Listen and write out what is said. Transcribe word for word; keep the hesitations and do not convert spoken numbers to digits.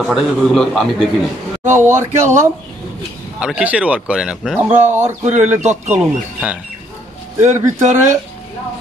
পাঠাই, ওইগুলো আমি দেখিনি। আমরা ওয়ার্কে আনলাম। আপনি কিসের ওয়ার্ক করেন আপনারা? আমরা ওয়ার্ক করি হইলে দত কলমে। হ্যাঁ। এর ভিতরে।